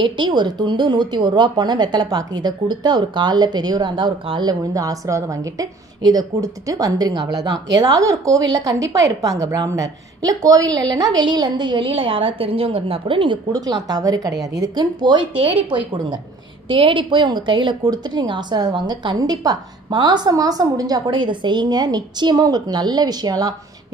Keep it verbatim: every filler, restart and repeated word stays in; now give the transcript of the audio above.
வேட்டி, ஒரு துண்டு, நூற்றி ஒரு ரூபா பணம், வெத்தலை பாக்கு, இதை கொடுத்து அவர் காலில், பெரியவராக இருந்தால் அவர் காலில் விழுந்து ஆசீர்வாதம் வாங்கிட்டு இதை கொடுத்துட்டு வந்துருங்க, அவ்வளோதான். ஏதாவது ஒரு கோவிலில் கண்டிப்பாக இருப்பாங்க பிராமணர். இல்லை கோவிலில் இல்லைன்னா வெளியிலேருந்து வெளியில் யாராவது தெரிஞ்சவங்க இருந்தால் கூட நீங்கள் கொடுக்கலாம், தவறு கிடையாது. இதுக்குன்னு போய் தேடி போய் கொடுங்க. தேடி போய் உங்கள் கையில் கொடுத்துட்டு நீங்கள் ஆசீர்வாதம் வாங்க. கண்டிப்பாக மாதம் மாதம் முடிஞ்சால் கூட இதை செய்யுங்க. நிச்சயமாக உங்களுக்கு நல்ல விஷயம்லாம்.